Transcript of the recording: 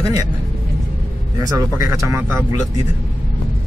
Kan ya? Yang selalu pakai kacamata bulat gitu.